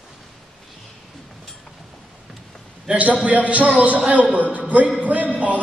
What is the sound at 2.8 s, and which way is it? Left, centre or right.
A man's voice, right.